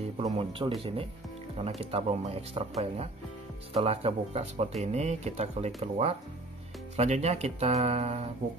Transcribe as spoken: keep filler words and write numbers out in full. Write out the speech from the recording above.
Belum muncul di sini karena kita belum mengekstrak filenya. Setelah kebuka seperti ini, kita klik keluar. Selanjutnya kita buka.